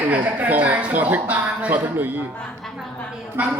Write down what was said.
อาจจะกระจายเฉพาะบางเลย คอเทคโนโลยี บาง